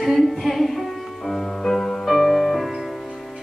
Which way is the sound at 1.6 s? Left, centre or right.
Centre.